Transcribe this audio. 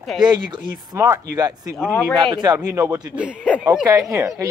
There you go. He's smart. You got see. We didn't even have to tell him. He know what to do. Okay, here.